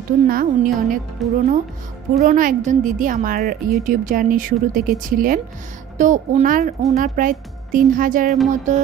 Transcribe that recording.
নতুন না, উনি অনেক পুরনো পুরনো একজন দিদি, আমার ইউটিউব জার্নি শুরু থেকে ছিলেন। তো ওনার প্রায় 3000-এর মতো।